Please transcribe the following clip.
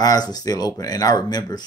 Eyes were still open. And I remember